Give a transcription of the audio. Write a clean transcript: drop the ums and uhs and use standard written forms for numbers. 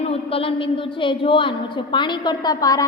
ઉત્કલન બિંદુ છે એ જોવાનું છે. પાણી કરતાં પારા.